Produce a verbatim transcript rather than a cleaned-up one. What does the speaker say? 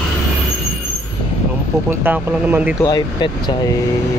Ang pupuntahan ko lang naman dito ay Pechay.